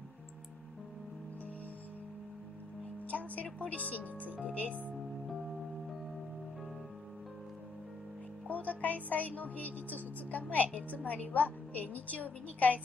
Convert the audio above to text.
キャンセルポリシーについてです。講座開催の平日2日前、つまりは日曜日に開